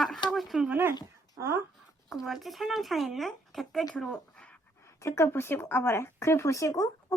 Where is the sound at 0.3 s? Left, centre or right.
Centre.